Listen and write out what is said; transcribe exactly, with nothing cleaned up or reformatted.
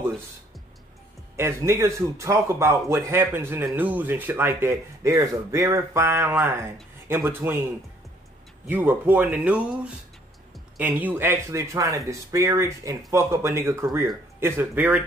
As niggas who talk about what happens in the news and shit like that, there's a very fine line in between you reporting the news and you actually trying to disparage and fuck up a nigga career. It's a very